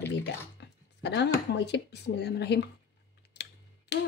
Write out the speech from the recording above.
Berbeda. Sekarang aku mau icip. Bismillahirrahmanirrahim.